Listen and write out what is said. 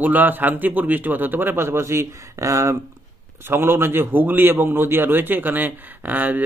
শান্তিপুর বৃষ্টিপাত হতে পারে। পাশাপাশি সংলগ্ন যে হুগলি এবং নদিয়া রয়েছে, এখানে।